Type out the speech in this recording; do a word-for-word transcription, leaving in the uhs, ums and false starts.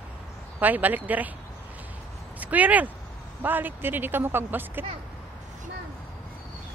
Hoy, balik dire. Squirrel. Balik dire, di ka mo kag basket. Mom.